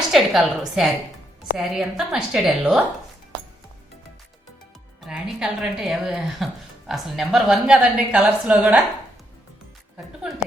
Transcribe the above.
Mustard colour sari అంతా mustard yellow. రాణి colour అంటే అసలు నెంబర్ 1 కదండి కలర్స్లో కూడా. కట్టుకుంటే.